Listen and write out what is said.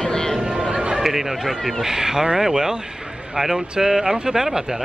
It ain't no joke, people. All right, well, I don't feel bad about that.